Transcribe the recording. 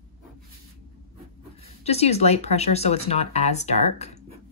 Just use light pressure so it's not as dark.